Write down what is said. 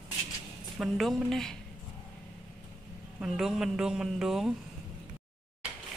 Mendung meneh. Mendung, mendung, mendung.